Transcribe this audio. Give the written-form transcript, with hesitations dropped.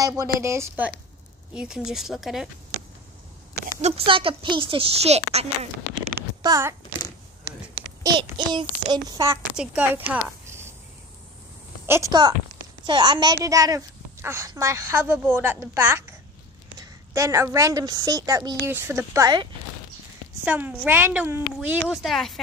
What it is, but you can just look at it. It looks like a piece of shit, I know. But it is in fact a go-kart. It's got, so I made it out of my hoverboard at the back, then a random seat that we use for the boat, some random wheels that I found.